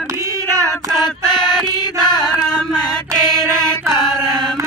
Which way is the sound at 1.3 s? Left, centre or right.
Left.